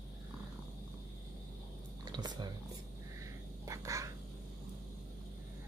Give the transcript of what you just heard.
Красавец. Пока.